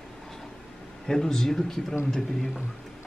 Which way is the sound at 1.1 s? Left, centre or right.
Centre.